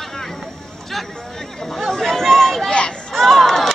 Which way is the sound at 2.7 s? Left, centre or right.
Left.